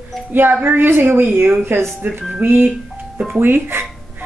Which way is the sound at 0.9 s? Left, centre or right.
Right.